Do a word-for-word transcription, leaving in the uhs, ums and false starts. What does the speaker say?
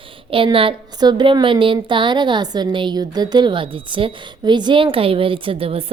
എന്നാൽ സുബ്രഹ്മണ്യൻ താരകാസുരനെ യുദ്ധത്തിൽ വധിച്ച് വിജയം കൈവരിച്ച ദിവസം.